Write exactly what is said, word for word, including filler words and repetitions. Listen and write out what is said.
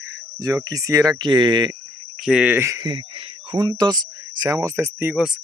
Yo quisiera que, que juntos seamos testigos.